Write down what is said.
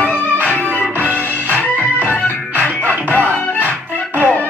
5, 4.